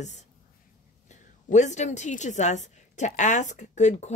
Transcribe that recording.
Wisdom teaches us to ask good